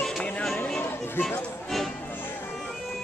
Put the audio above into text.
Being out anyway?